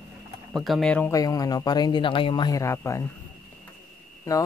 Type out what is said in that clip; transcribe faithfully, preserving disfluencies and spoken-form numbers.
Pagka meron kayong ano, para hindi na kayo mahirapan, no?